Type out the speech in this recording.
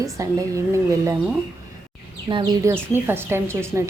Sunday evening వెళ్ళాము. నా వీడియోస్ని ఫస్ట్ టైం చూసినట్లు.